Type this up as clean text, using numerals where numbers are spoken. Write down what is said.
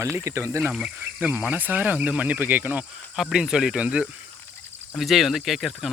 மல்லிக்கிட்ட வந்து நம்ம வந்து மனசார வந்து மன்னிப்பு கேட்கணும் அப்படின்னு சொல்லிட்டு வந்து விஜய் வந்து கேட்கறதுக்கான.